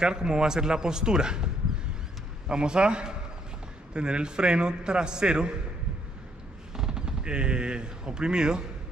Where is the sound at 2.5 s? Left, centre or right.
Right.